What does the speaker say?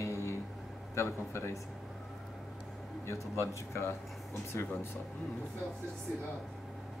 Teleconferência. E eu tô do lado de cá, observando só.